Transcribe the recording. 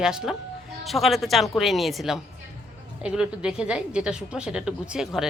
আসলাম। সকালে তো চান করেই নিয়েছিলাম। এগুলো একটু দেখে যাই, যেটা শুকনো সেটা একটু গুছিয়ে ঘরে।